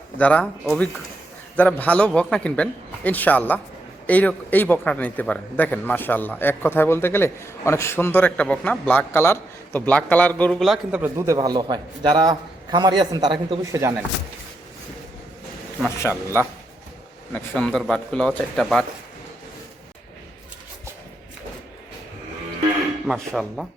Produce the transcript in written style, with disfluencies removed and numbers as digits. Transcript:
যারা অভিজ্ঞ, যারা ভালো বকনা কিনবেন ইনশাআল্লাহ এই বকনাটা নিতে পারেন। দেখেন মাশাআল্লাহ, এক কথায় বলতে গেলে অনেক সুন্দর একটা বকনা, ব্ল্যাক কালার। তো ব্ল্যাক কালার গরুগুলা কিন্তু আপনার দুধে ভালো হয়, যারা খামারি আছেন তারা কিন্তু অবশ্যই জানেন। মাশাআল্লাহ অনেক সুন্দর বাটগুলো আছে, একটা বাট মাশাআল্লাহ।